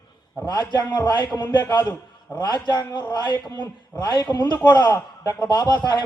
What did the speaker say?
రాజ్యాంగం రాయక ముందే కాదు, రాజ్యాంగం రాయక ముందు కూడా డాక్టర్ బాబాసాహెబ్.